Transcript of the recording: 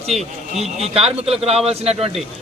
ఈ కార్మికులకు రావాల్సినటువంటి